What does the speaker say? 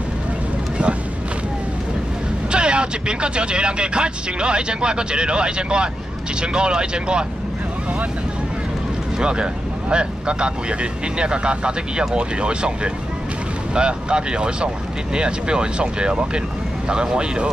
来，最后一边阁招一个人客，开1000落来1000块，阁一个落来1000块，1000块落1000块。想要起来？哎，加加贵啊去，恁领加加加这鱼仔五去，予伊爽者。来啊，加去予伊爽啊！恁领一表予伊爽者啊，无要紧，大家欢喜就好。